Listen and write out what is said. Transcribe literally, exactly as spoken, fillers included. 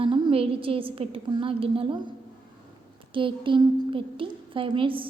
మనం వేడి చేసి పెట్టుకున్న గిన్నెలో కేక్ టిన్ పెట్టి ఫైవ్ మినిట్స్.